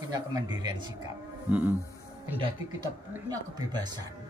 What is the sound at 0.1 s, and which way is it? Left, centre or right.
Speech, centre.